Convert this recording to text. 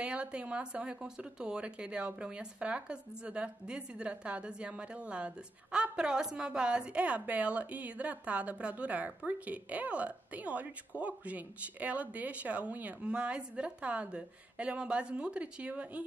Ela tem uma ação reconstrutora, que é ideal para unhas fracas, desidratadas e amareladas. A próxima base é a Bela e Hidratada para Durar, porque ela tem óleo de coco, gente. Ela deixa a unha mais hidratada. Ela é uma base nutritiva.